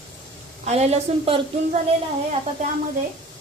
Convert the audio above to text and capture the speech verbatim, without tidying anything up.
आलं लसूण परतून झालेलं आहे. आता त्यामध्ये